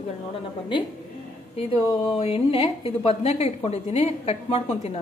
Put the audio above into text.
ನೋಡೋಣ ಬನ್ನಿ. ಇದು ಎಣ್ಣೆ, ಇದು ಬದನೆಕಾಯಿ ಇಟ್ಕೊಂಡಿದ್ದೀನಿ, ಕಟ್ ಮಾಡ್ಕೊತೀನಿ.